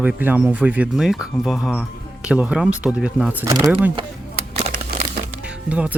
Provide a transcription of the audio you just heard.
Плямовивідник, вага кілограм 119 гривень.